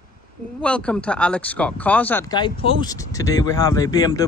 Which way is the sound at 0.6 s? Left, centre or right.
Centre.